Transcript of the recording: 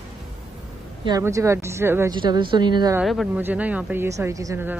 यार मुझे वेजिटेबल्स तो नहीं नज़र आ रहे, बट मुझे ना यहाँ पर ये सारी चीज़ें नज़र।